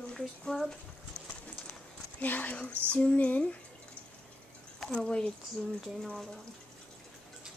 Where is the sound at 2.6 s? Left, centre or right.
Left.